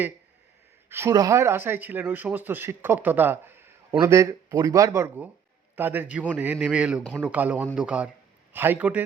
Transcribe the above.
সুরাহার আশায় ছিলেন ওই সমস্ত শিক্ষক তথা ওনাদের পরিবারবর্গ, তাদের জীবনে নেমে এলো ঘন কালো অন্ধকার। হাইকোর্টের।